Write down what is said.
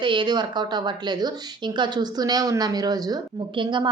ఏది వర్కౌట్ అవ్వట్లేదు. ఇంకా చూస్తూనే ఉన్నాం ఈరోజు. ముఖ్యంగా మా